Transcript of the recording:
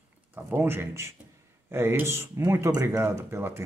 Tá bom, gente? É isso. Muito obrigado pela atenção.